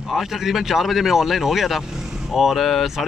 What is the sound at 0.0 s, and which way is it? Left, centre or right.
Speech, centre.